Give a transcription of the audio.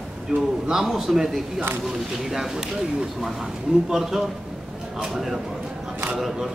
जो लामो समयदेखि आन्दोलन चलिरहेको छ, यो समाधान हुनुपर्छ भनेर म आग्रह गर्छु।